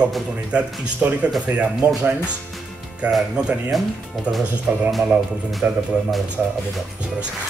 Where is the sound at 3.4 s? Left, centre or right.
Centre.